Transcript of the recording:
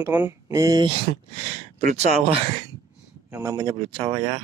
Teman-teman, ini belut sawah, yang namanya belut sawah ya.